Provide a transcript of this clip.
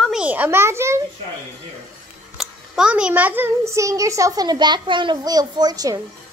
Mommy, imagine. Mommy, imagine seeing yourself in the background of Wheel of Fortune.